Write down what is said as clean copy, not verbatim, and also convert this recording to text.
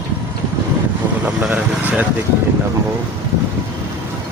এখন আমরা রিক্সা থেকে নামবো।